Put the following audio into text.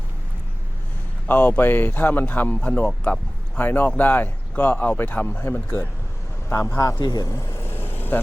เอาไปถ้ามันทำผนวกกับภายนอกได้ ก็เอาไปทำให้มันเกิด ตามภาพที่เห็น แต่